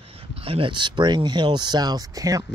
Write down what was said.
I'm at Spring Hill South Camp.